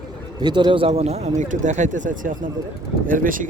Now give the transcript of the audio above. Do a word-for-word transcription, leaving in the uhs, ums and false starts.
ভিতরেও যাব না, আমি একটু দেখাইতে চাইছি আপনাদের, এর বেশি।